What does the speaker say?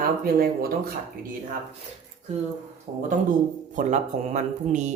ครับยังไงผมก็ต้องขัดอยู่ดีนะครับ คือผมก็ต้องดูผลลัพธ์ของมันพรุ่งนี้